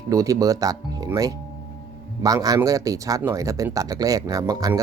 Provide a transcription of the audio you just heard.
ดูที่เบอร์ตัดเห็นไหม บางอันมันก็จะติดชัดหน่อยถ้าเป็นตัดแรกๆนะครับบางอันก็